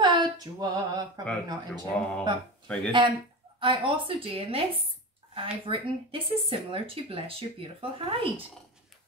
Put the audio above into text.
Padua. Probably not in tune, but very good. I also do in this, I've written, this is similar to Bless Your Beautiful Hide.